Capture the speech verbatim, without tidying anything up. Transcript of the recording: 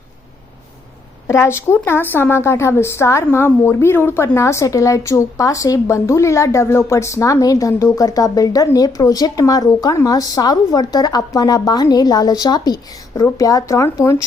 રાજકોટના સામાકાંઠા વિસ્તારમાં મોરબી રોડ પરના સેટેલાઇટ ચોક પાસે બંધુલીલા ડેવલપર્સ નામે ધંધો કરતા બિલ્ડરને પ્રોજેક્ટમાં રોકાણમાં સારું વળતર આપવાના બહાને લાલચ આપી રૂપિયા ત્રણ પોઈન્ટ.